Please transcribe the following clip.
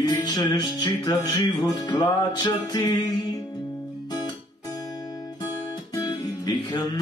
Ti ćeš čitav život plaćati i nikad.